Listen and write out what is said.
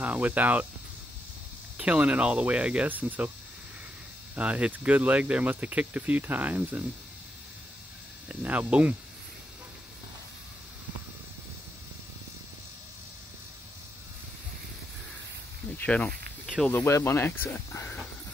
without killing it all the way, I guess. And so its good leg there must have kicked a few times, and now boom. Make sure I don't kill the web on accident.